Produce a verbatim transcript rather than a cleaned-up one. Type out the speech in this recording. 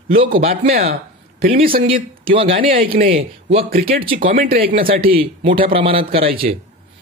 लोक बातम्या, फिल्मी संगीत किंवा गाणे ऐकणे व क्रिकेटची कॉमेंट्री ऐकण्यासाठी मोठ्या प्रमाणात करायचे.